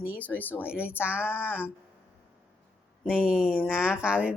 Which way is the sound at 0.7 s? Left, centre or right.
Right.